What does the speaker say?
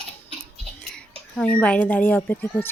আমি বাইরে দাঁড়িয়ে অপেক্ষা করছি।